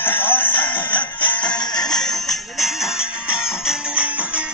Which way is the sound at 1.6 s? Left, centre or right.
Left.